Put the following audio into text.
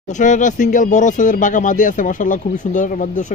দর্শক, একটা সিঙ্গেল বড় সাইজের বাঁকা মাদি আছে, মাশাআল্লাহ খুবই সুন্দর একটা মাদি। দর্শক।